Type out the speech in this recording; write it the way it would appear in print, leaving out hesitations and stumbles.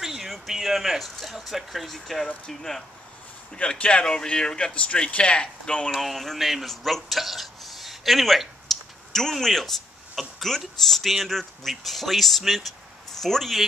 BMX. What the hell's that crazy cat up to now? We got a cat over here. We got the stray cat going on. Her name is Rota. Anyway, doing wheels. A good standard replacement 48.